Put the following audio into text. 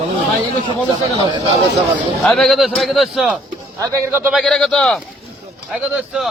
ভাই 2150 টাকা। আই ব্যাগে 10, ব্যাগে 10, আই ব্যাগের কত, ব্যাগের কত, আই কত?